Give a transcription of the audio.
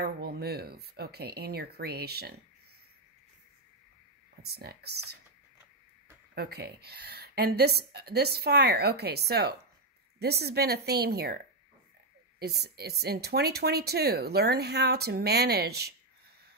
Will move, okay, in your creation. What's next? Okay. And this fire, okay, so this has been a theme here. It's in 2022. Learn how to manage.